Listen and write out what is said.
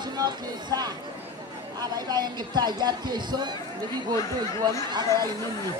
Jeiso. Abaibai en Kiptaiyat Jeiso nekikondoiwon ak koyai nemie.